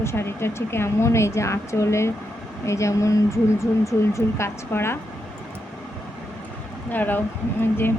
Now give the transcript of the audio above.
শাড়িটা ঠিক এমন, এই যে আঁচলের এই যেমন ঝুলঝুল ঝুলঝুল কাজ করা। দাঁড়াও, যে।